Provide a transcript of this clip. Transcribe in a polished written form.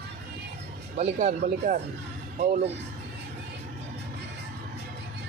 Balikan, balikan. Mahulog.